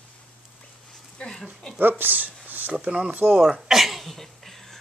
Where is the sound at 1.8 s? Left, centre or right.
Right.